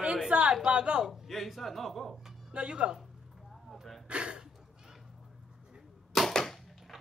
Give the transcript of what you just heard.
Inside, ba go. Yeah, inside. No, go. No, you go. Okay.